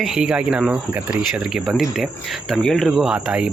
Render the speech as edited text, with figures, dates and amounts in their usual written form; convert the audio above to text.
ಹೀಗಾಗಿ ನಾನು ಘತ್ತರಗಿ ಕ್ಷೇತ್ರಕ್ಕೆ ಬಂದಿದ್ದೆ. ತಮಗೆಲ್ರಿಗೂ ಆ ತಾಯಿ.